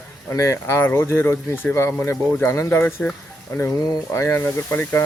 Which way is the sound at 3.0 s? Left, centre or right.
Centre.